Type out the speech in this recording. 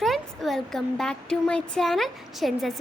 Friends, welcome back to my channel Shenza's.